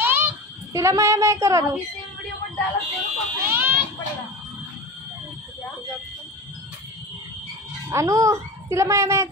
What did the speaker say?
तिला माया माया कर अनु. अनु, तिला माया माया.